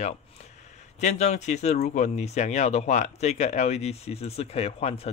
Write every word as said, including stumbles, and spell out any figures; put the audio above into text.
间中其实如果你想要的话，这个 L E D 其实是可以换成。